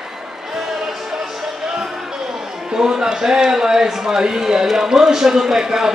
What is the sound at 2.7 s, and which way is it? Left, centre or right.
Speech, centre.